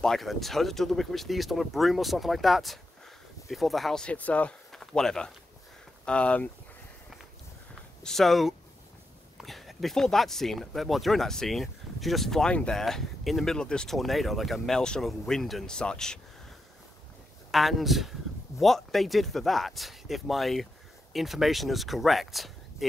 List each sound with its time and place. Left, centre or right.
0.0 s speech: centre
4.0 s speech: left
4.7 s speech: centre
8.0 s speech: centre
13.6 s speech: centre
13.9 s speech: centre
14.8 s speech: centre
17.5 s speech: centre